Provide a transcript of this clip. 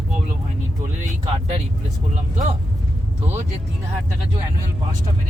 Problem হয়নি। টোলের এই কার্ডটা রিপ্লেস করলাম তো যে 3000 টাকার যে অ্যানুয়াল পাসটা মেরে।